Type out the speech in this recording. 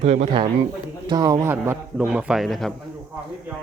เภอมาถามเจ้าอาวาสวัดดงมาไฟนะครับ